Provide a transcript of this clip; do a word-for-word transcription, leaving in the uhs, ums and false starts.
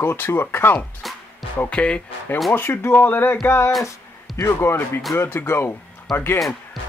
Go to account, okay? And once you do all of that, guys, you're going to be good to go. Again,